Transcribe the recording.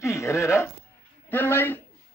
हेरेर त्यसलाई।